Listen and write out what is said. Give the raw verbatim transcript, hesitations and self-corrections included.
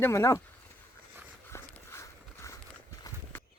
મનાવ.